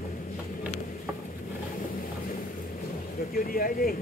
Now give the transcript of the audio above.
Rồi chưa đi ấy đi.